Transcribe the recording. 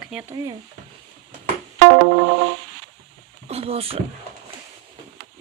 Nie, to nie. O Boże.